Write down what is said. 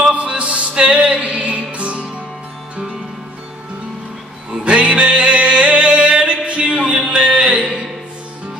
Off a state, baby, it accumulates.